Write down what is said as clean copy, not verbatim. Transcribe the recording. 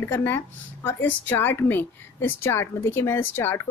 करना है। और इस चार्ट में देखिए, मैं इस चार्ट को